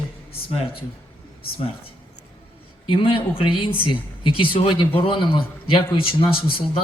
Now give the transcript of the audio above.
Смертю смерть. І ми, українці, які сьогодні боронимо, дякуючи нашим солдатам.